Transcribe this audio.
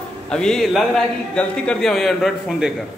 अब ये लग रहा है कि गलती कर दिया ये एंड्रॉयड फ़ोन देकर।